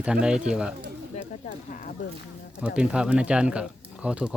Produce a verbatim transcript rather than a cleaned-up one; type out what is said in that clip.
ท่านใดที่ว่า แบบเขาเจ้าถาเบิ่ง ว่าเป็นภาพอนาจารก็ขอโทษ.